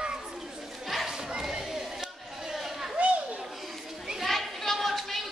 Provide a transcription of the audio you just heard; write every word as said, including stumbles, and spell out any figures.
Okay, everyone watch me.